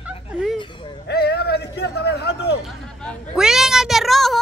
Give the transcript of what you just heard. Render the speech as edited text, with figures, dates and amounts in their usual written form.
¡Ey, a la izquierda, Alejandro! ¡Cuiden al de rojo!